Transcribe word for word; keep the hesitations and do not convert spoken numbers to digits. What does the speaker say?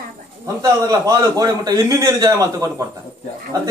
ಸಂಸಾರದಾಗಲ ಪಾಲು ಕೋಡೆ ಮುಟ್ಟ ಎನ್ನು ನೀನು ಜಯ ಮಲ್ತಕೊಂಡು ಕೊಡ್ತಾರೆ.